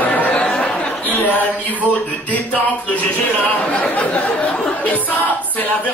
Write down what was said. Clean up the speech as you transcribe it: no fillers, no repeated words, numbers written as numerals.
Il est à un niveau de détente, le GG là. Et ça, c'est la